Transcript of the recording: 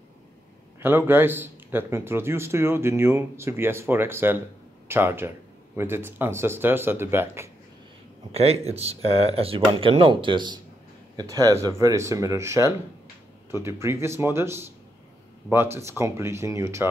Hello guys, let me introduce to you the new CVS 4XL charger with its ancestors at the back. Okay, it's as one can notice, it has a very similar shell to the previous models, but it's completely new charger.